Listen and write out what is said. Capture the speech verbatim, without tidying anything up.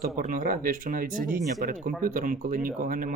Порнографії, що навіть сидіння перед комп'ютером, коли нікого немає.